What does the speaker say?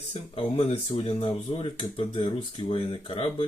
А у мене сьогодні на обзорі КПД «Русский военный корабль».